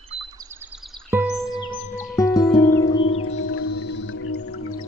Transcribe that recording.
(no speech)